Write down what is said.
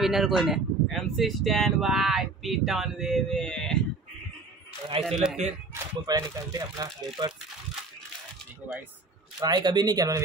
Winner कौन है? MC Stan भाई, P town baby. तो गाइस चलो फिर आपको पहले निकलते हैं अपना वेपर्स। देखो गाइस, ट्राई कभी नहीं किया मैंने।